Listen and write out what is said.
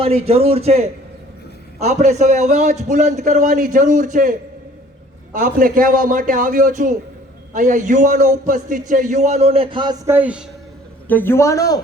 જરૂર છે. આપણે સૌએ અવાજ બુલંદ કરવાની જરૂર છે. આપને કહેવા માટે આવ્યો છું. અહીંયા યુવાનો ઉપસ્થિત છે. યુવાનોને ખાસ કહીશ કે યુવાનો.